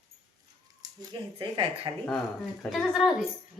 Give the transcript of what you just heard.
हे घ्यायचंय काय खाली? हां, खाली. तसंच राहू दे.